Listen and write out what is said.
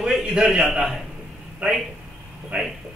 हुए इधर जाता है, राइट राइट।